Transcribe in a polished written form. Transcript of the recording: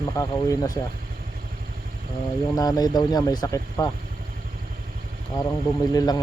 Makakauwi na siya. Yung nanay daw niya may sakit pa. Parang bumili lang.